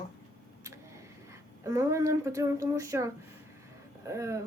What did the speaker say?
Мова нам потрібна, тому що.